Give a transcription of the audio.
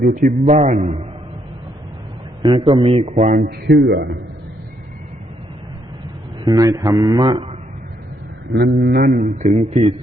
อยู่ที่บ้าน ก็มีความเชื่อ ในธรรมะ นั้นๆถึงที่